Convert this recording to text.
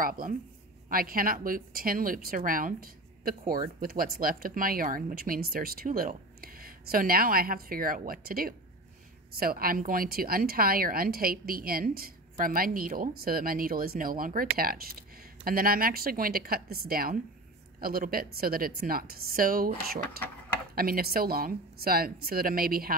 Problem. I cannot loop 10 loops around the cord with what's left of my yarn, which means there's too little. So now I have to figure out what to do. So I'm going to untie or untape the end from my needle so that my needle is no longer attached. And then I'm actually going to cut this down a little bit so that it's not so short. I mean, so long, so that I maybe have.